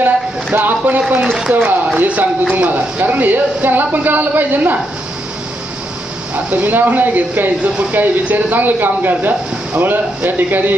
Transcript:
तर आपण पण हे सांगतो तुम्हाला, कारण हे त्यांना पण कळायला पाहिजे ना. आता मी नाव नाही घेत काही, पण काही बिचारे चांगलं काम करतात. त्यामुळं या ठिकाणी.